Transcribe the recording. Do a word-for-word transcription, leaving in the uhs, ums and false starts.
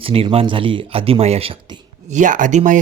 निर्माण झाली आदिमाया शक्ती. या आदिमाया.